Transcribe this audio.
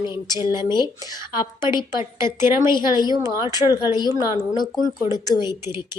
என் செல்லமே. அப்படிப்பட்ட திறமைகளையும் ஆற்றல்களையும் நான் உனக்குள் கொடுத்து வைத்திருக்கிறேன்.